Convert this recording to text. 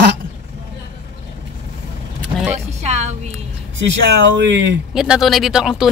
Ay. Si Shawie. Si Shawie. Ngit na tunay dito ang tunay.